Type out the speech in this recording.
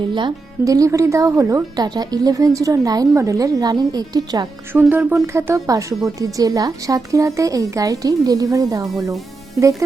Delivery দেওয়া হলো tata 1109 মডেলের রানিং একটি ট্রাক। সুন্দরবন খ্যাত পার্শ্ববর্তী জেলা সাতক্ষীরাতে এই গাড়িটি ডেলিভারি দেওয়া হলো। দেখতে।